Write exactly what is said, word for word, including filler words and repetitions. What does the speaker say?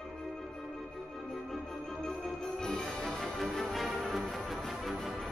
(no speech)